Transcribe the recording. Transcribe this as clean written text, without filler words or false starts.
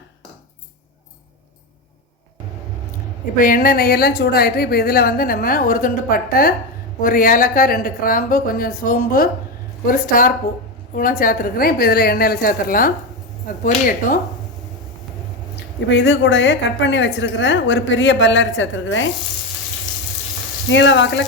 இப்போ எண்ணெய் நெய்யெல்லாம் சூடாகிட்டு இப்போ இதில் வந்து நம்ம ஒரு துண்டு பட்டை, ஒரு ஏலக்காய், 2 கிராம்பு, கொஞ்சம் சோம்பு, ஒரு ஸ்டார் பூ இவ்வளோ சேர்த்துருக்குறேன். இப்போ இதில் எண்ணெயில் சேர்த்துடலாம். அது பொரியட்டும். இப்போ இது கூடயே கட் பண்ணி வச்சுருக்கிறேன் ஒரு பெரிய பல்லாரி சேர்த்துருக்குறேன். நீள வாக்கில்.